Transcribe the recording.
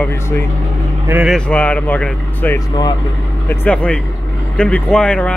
Obviously, and it is loud. I'm not going to say it's not, but it's definitely going to be quiet around.